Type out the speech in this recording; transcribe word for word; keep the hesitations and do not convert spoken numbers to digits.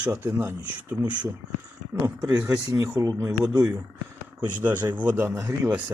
Лишати на ніч, тому що, ну, при гасінні холодною водою, хоч навіть вода нагрілася,